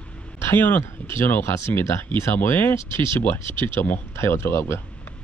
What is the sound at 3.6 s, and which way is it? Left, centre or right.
Speech, left.